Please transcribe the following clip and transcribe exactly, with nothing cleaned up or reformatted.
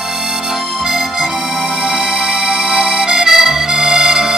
(no speech)